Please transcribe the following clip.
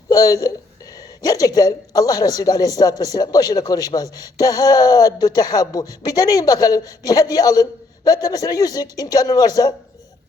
Gerçekten Allah Resulü Aleyhisselatü Vesselam boşuna konuşmaz. Tehaddu tehabbu. Bir deneyin bakalım. Bir hediye alın. Veyahut da mesela yüzük imkanın varsa.